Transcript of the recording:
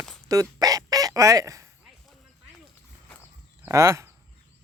ตูดแปะแปะไว้ อ่ะ